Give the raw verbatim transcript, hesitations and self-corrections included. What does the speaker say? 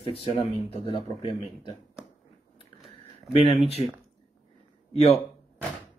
Perfezionamento della propria mente. Bene amici, io